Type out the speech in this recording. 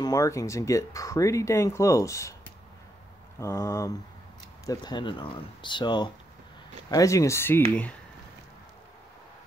Markings and get pretty dang close, depending on. So as you can see,